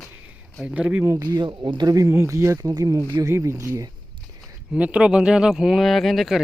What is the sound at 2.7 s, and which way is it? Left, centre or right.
Speech, right.